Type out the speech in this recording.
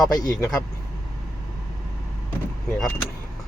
าไปอีกนะครับ นี่ครับ